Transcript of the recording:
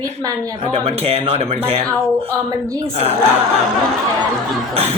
วิตมันไงเพราะ เดี๋ยวมันแค้นเนาะเดี๋ยวมันแค้น เอาเออมันยิ่งเสียลำบากมันยิ่งแค้น กินคน